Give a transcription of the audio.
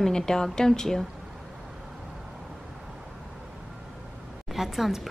A dog, don't you? That sounds